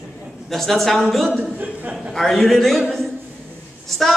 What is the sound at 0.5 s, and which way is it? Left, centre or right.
Speech, centre.